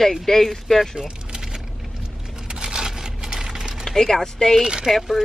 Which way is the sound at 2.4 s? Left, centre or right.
Right.